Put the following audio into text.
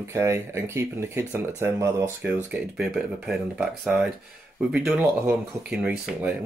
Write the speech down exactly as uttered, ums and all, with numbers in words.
K, and keeping the kids entertained while they're off school is getting to be a bit of a pain in the backside. We've been doing a lot of home cooking recently.